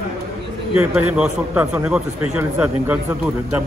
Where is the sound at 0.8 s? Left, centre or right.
Centre.